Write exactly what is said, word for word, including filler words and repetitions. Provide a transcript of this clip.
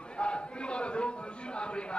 Uh, Ewige Wil van Südafrika.